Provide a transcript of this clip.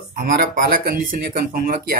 हमारा पहला कंडीशन ये कंफर्म हुआ कि।